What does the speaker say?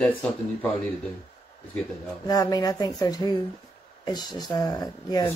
That's something you probably need to do, is get that dog. No, I mean, I think so too. It's just, yeah.